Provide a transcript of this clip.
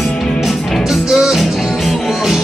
Took her to a